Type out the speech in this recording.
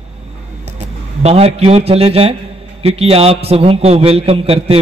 बाहर की ओर चले जाएं, क्योंकि आप सबों को वेलकम करते।